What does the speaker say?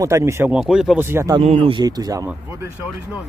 Vontade de mexer alguma coisa pra você já tá no jeito já, mano? Vou deixar originalzinho.